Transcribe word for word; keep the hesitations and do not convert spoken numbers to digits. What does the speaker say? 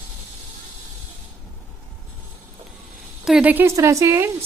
तो ये देखिए इस तरह से ये।